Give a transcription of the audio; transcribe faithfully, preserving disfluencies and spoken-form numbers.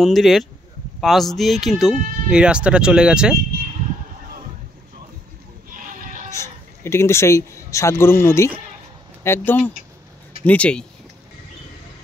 মন্দিরের পাশ দিয়েই কিন্তু এই রাস্তাটা চলে গেছে। এটি কিন্তু সেই সাতগুড়ুম নদী একদম নিচেই।